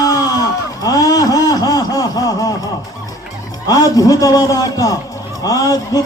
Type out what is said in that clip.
ಆಹಾ ಹಾ ಹಾ ಹಾ ಹಾ ಹಾ. ಅದ್ಭುತವಾದ ಆಟ, ಅದ್ಭುತ.